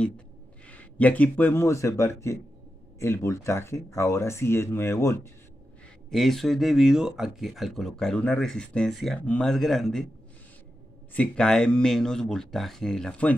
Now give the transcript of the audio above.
Y aquí podemos observar que el voltaje ahora sí es 9 voltios. Eso es debido a que al colocar una resistencia más grande, se cae menos voltaje de la fuente.